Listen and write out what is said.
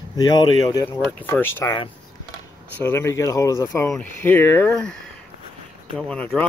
The audio didn't work the first time. So let me get a hold of the phone here. Don't want to drop.